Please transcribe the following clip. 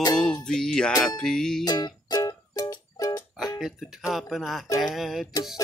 VIP. I hit the top and I had to